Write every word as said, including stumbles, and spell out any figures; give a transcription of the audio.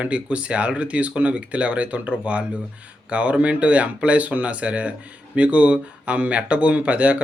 అంటే ఎక్కువ శాలరీ తీసుకున్న వ్యక్తులు ఎవరైతే ఉంటారో వాళ్ళు, గవర్నమెంట్ ఎంప్లాయీస్ ఉన్నా సరే, మీకు ఆ మెట్ట భూమి పది ఎకరాలు.